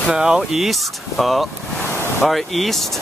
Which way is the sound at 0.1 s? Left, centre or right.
Centre.